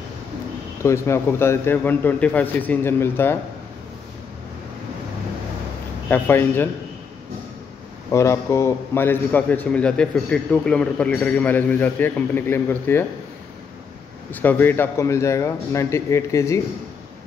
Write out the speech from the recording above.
तो इसमें आपको बता देते हैं 125 cc engine मिलता है, FI engine, और आपको माइलेज भी काफ़ी अच्छी मिल जाती है, 52 किलोमीटर पर लीटर की माइलेज मिल जाती है, कंपनी क्लेम करती है। इसका वेट आपको मिल जाएगा 98 kg।